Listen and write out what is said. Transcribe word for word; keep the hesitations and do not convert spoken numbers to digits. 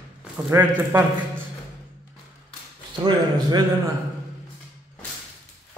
Pogledajte parket. Struja razvedena.